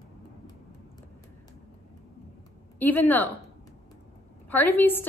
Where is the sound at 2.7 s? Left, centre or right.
Centre.